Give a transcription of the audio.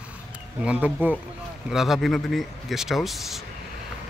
গন্তব্য Radha Binodini guest house.